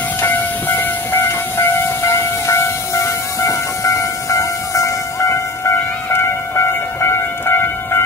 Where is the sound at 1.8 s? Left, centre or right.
Left.